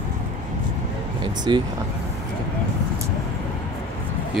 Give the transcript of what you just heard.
You can see.